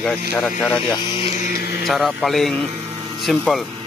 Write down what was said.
Guys, cara-cara dia. Cara paling simple.